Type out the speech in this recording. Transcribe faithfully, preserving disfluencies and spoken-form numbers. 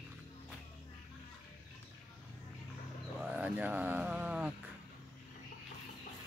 Banyak.